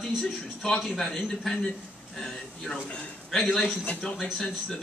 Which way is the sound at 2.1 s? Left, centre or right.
Centre.